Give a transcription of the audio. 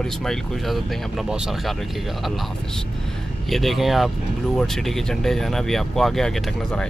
इस्माइल को इजाज़त दें, अपना बहुत सारा ख्याल रखिएगा। अल्लाह हाफ़िज़। ये देखें आप blue world city के झंडे जो है ना अभी आपको आगे आगे तक नज़र आए।